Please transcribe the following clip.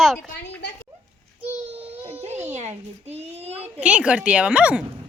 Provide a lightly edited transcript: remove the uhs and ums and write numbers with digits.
કી કરતી આવા માં હું?